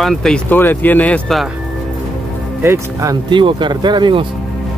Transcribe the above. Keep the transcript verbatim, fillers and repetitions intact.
Cuánta historia tiene esta ex antigua carretera, amigos.